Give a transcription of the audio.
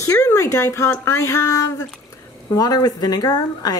Here in my dye pot, I have water with vinegar.